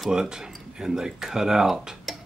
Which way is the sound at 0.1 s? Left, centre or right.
Centre.